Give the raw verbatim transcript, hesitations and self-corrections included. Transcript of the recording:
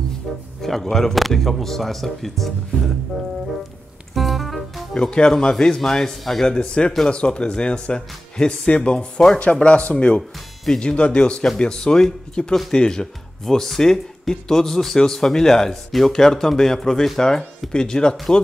Que agora eu vou ter que almoçar essa pizza. Eu quero uma vez mais agradecer pela sua presença. Receba um forte abraço meu, pedindo a Deus que abençoe e que proteja você e todos os seus familiares. E eu quero também aproveitar e pedir a todos